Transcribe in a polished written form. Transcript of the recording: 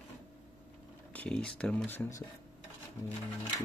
Case thermal sensor.